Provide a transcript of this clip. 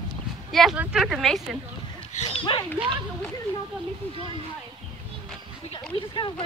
Yes, let's do it to Mason. Wait, no, we're gonna knock out Mason Jordan line. We just gotta.